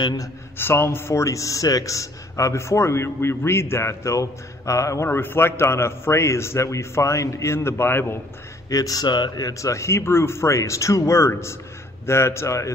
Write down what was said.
In Psalm 46. Before we read that, though, I want to reflect on a phrase that we find in the Bible. It's a Hebrew phrase, two words that